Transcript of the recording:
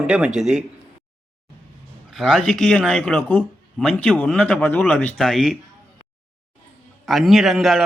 ఉంటే మంచిది. రాజకీయ నాయకులకు మంచి ఉన్నత పదవులు లభిస్తాయి. అన్ని రంగాల.